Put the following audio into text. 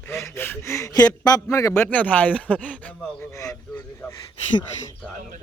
เฮ็ดปั๊บมันก็เบิดแนวถ่าย แล้วมาก็ดูสิครับน่าสงสาร